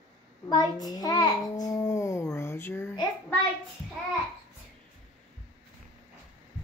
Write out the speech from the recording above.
My cat. Oh, Roger. It's my cat.